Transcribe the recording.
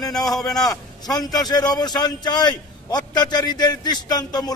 নেওয়া হবে না। সন্ত্রাসের অবসান চাই, অত্যাচারীদের দৃষ্টান্তমূলক।